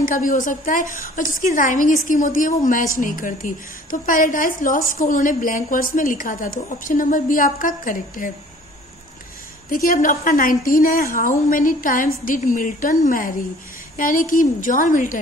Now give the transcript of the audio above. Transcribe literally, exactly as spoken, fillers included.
का भी हो सकता है और जिसकी राइमिंग स्कीम होती है वो मैच नहीं करती। तो पैराडाइज लॉस्ट को उन्होंने ब्लैंक वर्स में लिखा था, तो option number B आपका करेक्ट है। देखिए अब आपका नाइनटीन है, how many times did Milton marry, यानी कि जॉन मिल्टन।